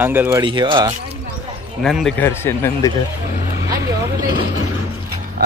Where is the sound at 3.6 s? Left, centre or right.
Centre.